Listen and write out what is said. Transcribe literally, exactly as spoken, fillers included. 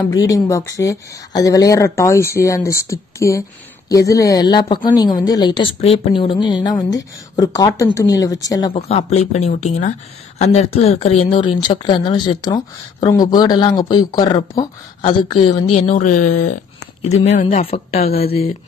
Breeding box, அது விளையாடுற toys, அந்த ஸ்டிக்கு, எதில் எல்லா பக்கம் நீங்கள் வந்து லைட்டாக ஸ்ப்ரே பண்ணி விடுங்க. இல்லைன்னா வந்து ஒரு காட்டன் துணியில் வச்சு எல்லா பக்கம் அப்ளை பண்ணி விட்டிங்கன்னா அந்த இடத்துல இருக்கிற எந்த ஒரு இன்செக்டாக இருந்தாலும் செத்துரும். அப்புறம் உங்கள் பேர்டெல்லாம் அங்கே போய் உட்கார்றப்போ அதுக்கு வந்து என்ன ஒரு இதுவுமே வந்து அஃபெக்ட் ஆகாது.